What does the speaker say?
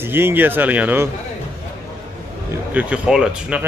Yangi yasalgan u. Yoki holat shunaqa.